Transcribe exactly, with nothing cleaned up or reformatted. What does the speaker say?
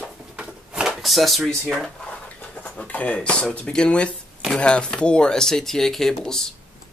Accessories here. Okay, so to begin with, you have four S A T A cables.